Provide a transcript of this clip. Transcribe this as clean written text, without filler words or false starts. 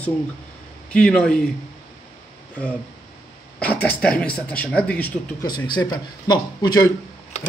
Samsung, kínai, hát ezt természetesen eddig is tudtuk, köszönjük szépen. Na, úgyhogy.